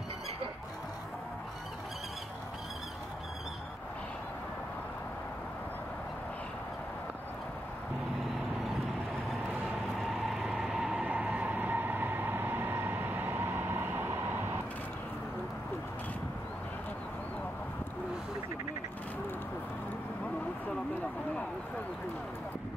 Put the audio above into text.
これですよね。落ちたばっかりだもんね。